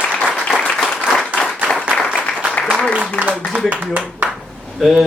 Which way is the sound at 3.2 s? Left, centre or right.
Left.